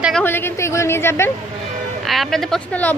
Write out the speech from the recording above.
টাকা হলে কিন্তু এগুলো নিয়ে যাবেন। আর আপনাদের পছন্দ হলে।